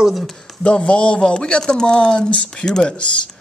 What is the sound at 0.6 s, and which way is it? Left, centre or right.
Speech, left.